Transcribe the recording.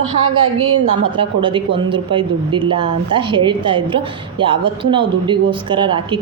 ಹಾಗಾಗಿ ನಮ್ಮ ಹತ್ರ ಕೊಡೋದಕ್ಕೆ ₹1 ದುಡ್ಡಿಲ್ಲ ಅಂತ ಹೇಳ್ತಾಯಿದ್ರು. ಯಾವತ್ತೂ ನಾವು ದುಡ್ಡಿಗೋಸ್ಕರ ರಾಖಿ.